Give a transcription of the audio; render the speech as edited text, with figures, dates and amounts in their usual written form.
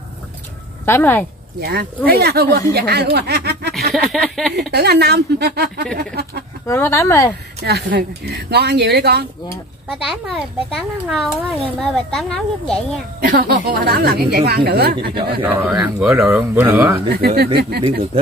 Tám ơi. Dạ. Ấy là quên dạ luôn à. Tưởng anh Năm. Ngon quá Tám ơi. Ngon ăn nhiều đi con. Dạ. Bà Tám ơi, bà Tám nó ngon quá, ngày mai bà Tám nấu giống vậy nha. Bà Tám làm như vậy con ăn nữa. Rồi ăn bữa rồi bữa nữa. Biết được.